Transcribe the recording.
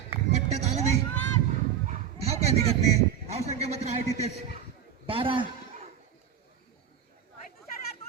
पट्ट्यात आलं नाही, धाव काय निघत नाही. धावसंख्या मात्र आहे तिथेच 12.